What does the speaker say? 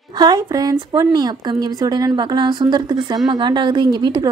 Hi friends, Ponni upcoming episode என்னென்னு பார்க்கலாம். சுந்தரத்துக்கு செம்ம காண்டாகுது. இங்கே வீட்டுக்கு.